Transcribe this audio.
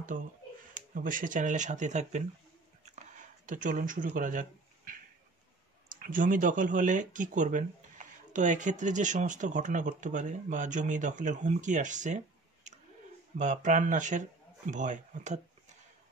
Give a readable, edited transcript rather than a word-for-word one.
তো অবশ্যই চ্যানেলের সাথে থাকবেন। তো চলুন শুরু করা যাক। জমি দখল হলে কি করবেন? তো এক্ষেত্রে যে সমস্ত ঘটনা ঘটতে পারে বা জমি দখলের হুমকি আসছে বা প্রাণনাশের ভয়, অর্থাৎ